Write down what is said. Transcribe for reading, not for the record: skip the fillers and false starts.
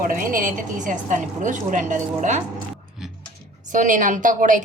నేనైతే తీసేస్తాను ఇప్పుడు, చూడండి అది కూడా. సో నేను అంతా కూడా అయితే.